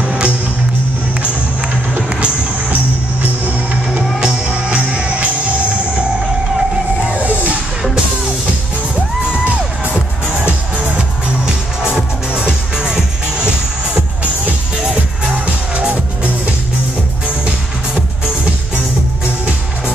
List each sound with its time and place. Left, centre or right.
0.0 s music: right
2.0 s music: right
2.7 s music: right
4.2 s music: right
7.1 s a sound: right
11.8 s music: centre
15.3 s music: right